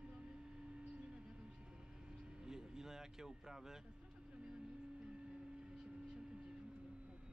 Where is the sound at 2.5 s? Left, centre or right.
Centre.